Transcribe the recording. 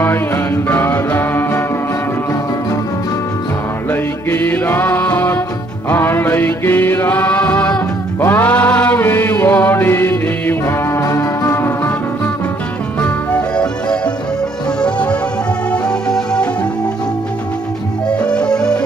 என்றார். அழைக்கிறார், அழைக்கிறார், பாவி ஓடி நீ வா.